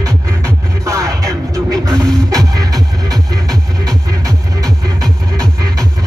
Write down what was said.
I am the Reaper.